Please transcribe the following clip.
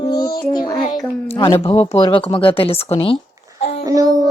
నీతి మార్గమును అనుభవపూర్వకముగా తెలుసుకుని.